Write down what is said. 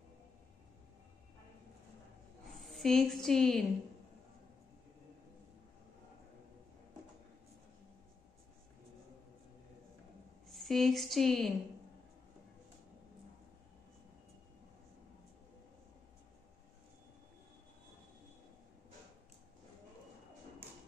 16, 16.